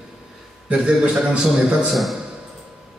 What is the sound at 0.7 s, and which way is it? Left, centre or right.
A man's voice, right.